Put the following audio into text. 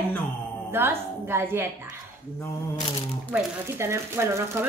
No. Dos galletas. No. Bueno, aquí tenemos. Bueno, nos comemos.